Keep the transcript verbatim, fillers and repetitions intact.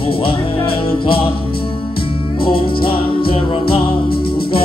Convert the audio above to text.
While talking, old times there are not.